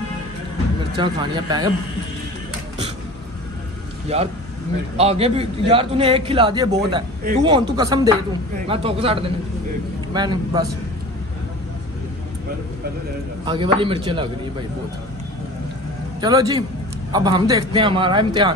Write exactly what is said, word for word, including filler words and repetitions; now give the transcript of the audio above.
मिर्चा खानियाँ पै यार, आगे भी यार तूने एक खिला दिया बहुत है। तू हूं तू कसम दे तू, मैं थुक सट देना मैंने बस। आगे वाली मिर्चें लग रही है भाई बहुत। चलो जी अब हम देखते हैं हमारा इम्तिहान।